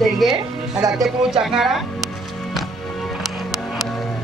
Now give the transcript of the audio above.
Tenge natatekulu Tshanghala.